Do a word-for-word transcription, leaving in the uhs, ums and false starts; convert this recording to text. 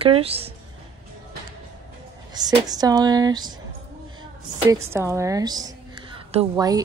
Six dollars, six dollars. The white.